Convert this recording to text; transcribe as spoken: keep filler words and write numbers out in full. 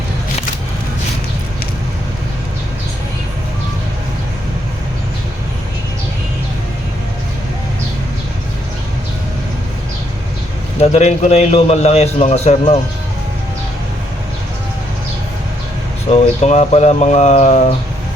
Dadarin ko na yung lumang langis mga sir, no? So ito nga pala mga.